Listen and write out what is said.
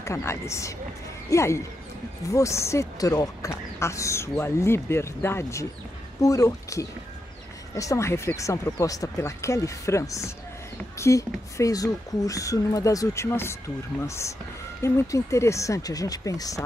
Psicanálise. E aí, você troca a sua liberdade por o quê? Esta é uma reflexão proposta pela Kelly Franz, que fez o curso numa das últimas turmas. É muito interessante a gente pensar.